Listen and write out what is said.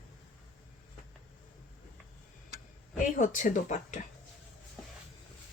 এই হচ্ছে দোপাট্টা।